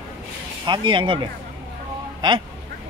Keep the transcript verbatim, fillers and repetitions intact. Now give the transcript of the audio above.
ผักอีหยังครับเนี่ย ฮะ